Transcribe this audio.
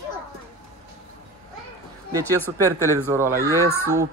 Deci e super televizorul ăla, e super.